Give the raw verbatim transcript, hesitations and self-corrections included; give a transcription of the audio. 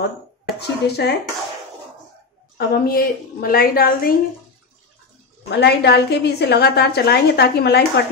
बहुत अच्छी डिश है। अब हम ये मलाई डाल देंगे। मलाई डाल के भी इसे लगातार चलाएंगे ताकि मलाई फट।